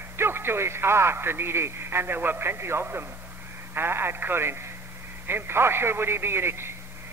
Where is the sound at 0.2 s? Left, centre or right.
Right.